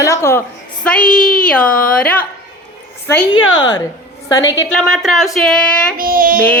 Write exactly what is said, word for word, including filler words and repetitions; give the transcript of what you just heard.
લખો સૈયર. સૈયર. સને કેટલા માત્રા આવશે? બે. બે.